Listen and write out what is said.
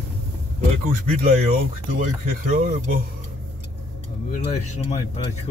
No jako už bydlej, jo? Už to mají všechno, nebo? A bydlej, to mají pračku.